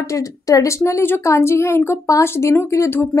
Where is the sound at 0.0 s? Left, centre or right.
Left.